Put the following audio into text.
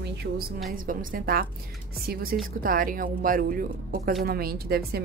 Uso, mas vamos tentar. Se vocês escutarem algum barulho ocasionalmente, deve ser.